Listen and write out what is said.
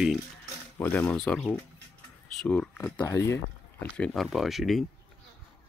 وده منظره سور الضحية 2024.